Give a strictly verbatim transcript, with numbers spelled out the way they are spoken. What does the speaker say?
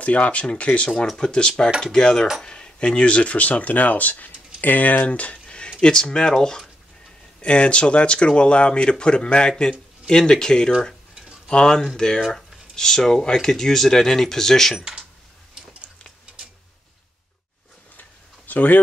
The option in case I want to put this back together and use it for something else. And it's metal, and so that's going to allow me to put a magnet indicator on there so I could use it at any position. So here